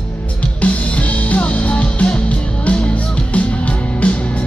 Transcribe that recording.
Probar que te voy a esperar.